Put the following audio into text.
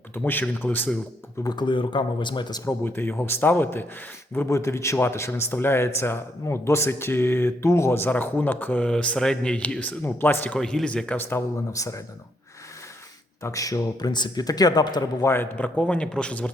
Тому що він, коли ви руками візьмете, спробуєте його вставити, ви будете відчувати, що він вставляється, ну, досить туго за рахунок середньої, ну, пластикової гільзи, яка вставлена всередину. Так що, в принципі, такі адаптери бувають браковані. Прошу звертатися.